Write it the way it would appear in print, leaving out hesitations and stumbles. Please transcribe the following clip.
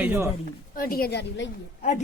2500 લઈ ગયો.